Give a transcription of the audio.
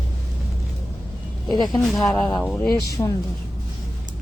এই দেখেন ঘাড়ারা, ওরে সুন্দর।